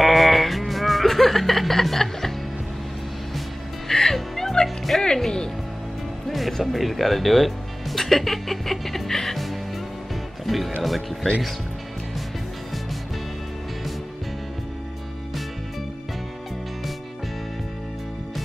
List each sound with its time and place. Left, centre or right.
0.0 s music: centre
3.9 s music: centre
6.2 s speech: centre